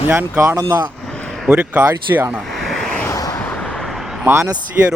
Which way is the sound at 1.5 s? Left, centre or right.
Centre.